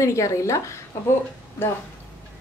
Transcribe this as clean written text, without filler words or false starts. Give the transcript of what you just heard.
എനിക്കറിയില്ല. അപ്പോൾ ഇതാ.